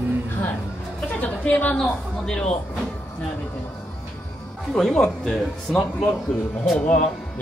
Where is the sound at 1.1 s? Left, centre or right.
Centre.